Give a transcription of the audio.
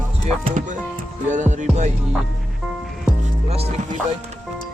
Dwie próby, jeden ribeye i plastik ribeye.